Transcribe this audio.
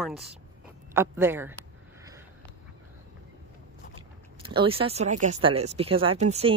Horns up there. At least that's what I guess that is, because I've been seeing